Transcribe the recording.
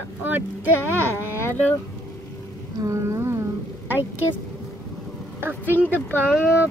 Are dead. I guess I think the bomber.